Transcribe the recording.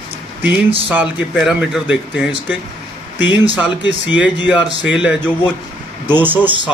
3 साल के पैरामीटर देखते हैं इसके। 3 साल की CAGR cell है जो वो 200।